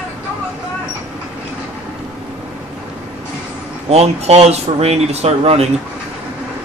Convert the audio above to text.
Long pause for Randy to start running.